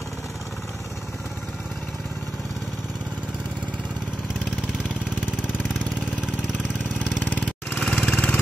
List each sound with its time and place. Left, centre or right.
7.2 s lawn mower: left
7.8 s lawn mower: centre